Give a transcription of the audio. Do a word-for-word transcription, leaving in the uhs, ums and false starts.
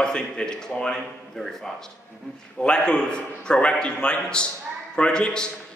I think they're declining very fast. Mm-hmm. Lack of proactive maintenance projects.